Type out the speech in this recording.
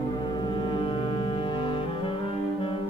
(no speech)